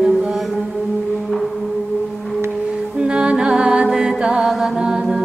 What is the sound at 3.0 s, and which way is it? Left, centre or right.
Music, centre.